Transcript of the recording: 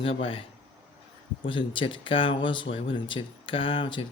เข้าไป พูดถึง79ก็สวยพูดถึง79 7